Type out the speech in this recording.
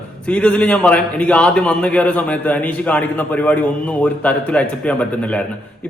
Seriously ഞാൻ പറയാം, എനിക്ക് ആദ്യം വന്ന് കയറിയ സമയത്ത് അനീഷ് കാണിക്കുന്ന പരിപാടി ഒന്നും ഒരു തരത്തിലും അക്സെപ്റ്റ് ചെയ്യാൻ പറ്റുന്നില്ലായിരുന്നു.